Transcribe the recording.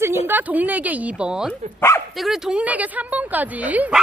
님과 동래개 2번. 네, 그리고 동래개 3번까지.